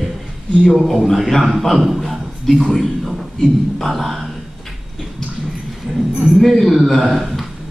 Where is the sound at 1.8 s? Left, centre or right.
Centre.